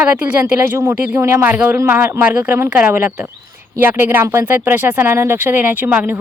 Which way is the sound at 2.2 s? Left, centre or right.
Centre.